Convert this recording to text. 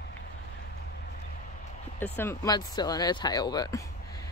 There's some mud still on her tail, but